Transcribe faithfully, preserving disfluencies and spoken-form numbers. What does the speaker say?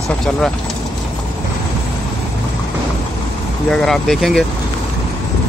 सब चल रहा है। ये अगर आप देखेंगे।